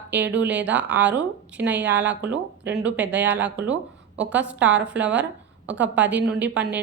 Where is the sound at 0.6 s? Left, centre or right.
Centre.